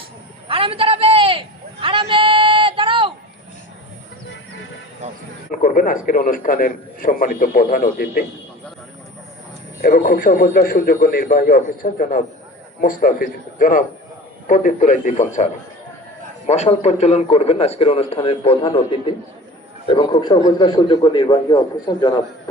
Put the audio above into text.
আরামে দাঁড়াবে, আরামে দাঁড়াও। করবেন আজকের অনুষ্ঠানের সম্মানিত প্রধান অতিথি এবং খোকসা উপজেলার সুযোগ্য নির্বাহী অফিসার জনাব মুস্তাফিজ, জনাব প্রদীপ্ত রায় দীপন স্যার। মশাল প্রজ্বলন করবেন আজকের অনুষ্ঠানের প্রধান অতিথি এবং খোকসা উপজেলার সুযোগ্য নির্বাহী অফিসার জনাব।